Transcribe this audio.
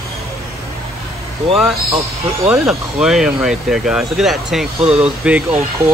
What an aquarium right there, guys. Look at that tank full of those big old koi.